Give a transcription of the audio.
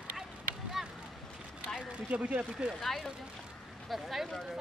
पीछे पीछे पीछे। साइड हो जाओ, बस साइड हो जाओ।